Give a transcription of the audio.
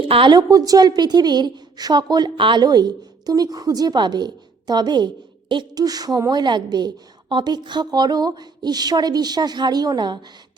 আলোক উজ্জ্বল পৃথিবীর সকল আলোই তুমি খুঁজে পাবে, তবে একটু সময় লাগবে। অপেক্ষা করো, ঈশ্বরে বিশ্বাস হারিও না।